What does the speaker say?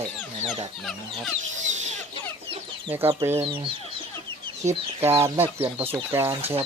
ในระดับหนึ่งนะครับ นี่ก็เป็น คลิปการแลกเปลี่ยนประสบการณ์แชร์